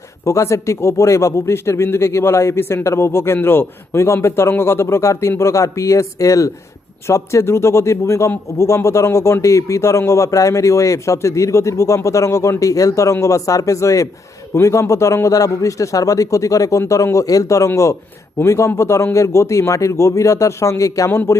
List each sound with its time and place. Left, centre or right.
0.3 s a man's voice: left